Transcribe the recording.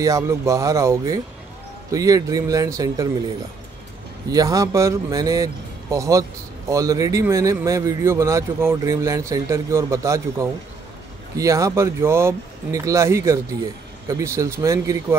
आप लोग बाहर आओगे तो ये ड्रीमलैंड सेंटर मिलेगा। यहाँ पर मैंने बहुत ऑलरेडी मैं वीडियो बना चुका हूँ ड्रीमलैंड सेंटर की और बता चुका हूँ कि यहाँ पर जॉब निकला ही करती है। कभी सेल्समैन की।